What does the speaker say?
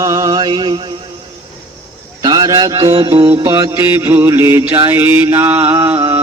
তারা কবু পথে ভুলে যায় না।